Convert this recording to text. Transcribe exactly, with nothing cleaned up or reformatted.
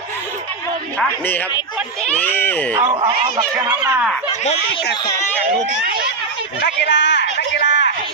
ฮะ นี่ครับ นี่ เอาเอาเอาบักเสียงมา บ่มีกระสอบกระลุม นักกีฬานักกีฬา